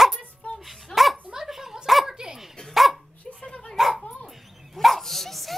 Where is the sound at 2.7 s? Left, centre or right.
Centre.